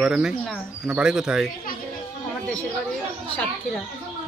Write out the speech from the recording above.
পারেন নাই? না। আপনার বাড়ি কোথায়? আমার দেশের বাড়ি সাতক্ষীরা।